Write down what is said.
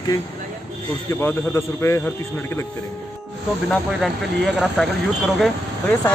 के, और उसके बाद हर 10 रुपये हर 30 मिनट के लगते रहेंगे। तो बिना कोई रेंट पे लिए अगर आप साइकिल यूज़ करोगे तो ये।